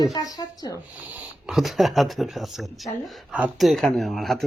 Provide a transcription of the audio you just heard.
কাজ সারছো? কোথায় হাতের কাজ হচ্ছে? তাহলে? হাত তো এখানে আমার হাতে।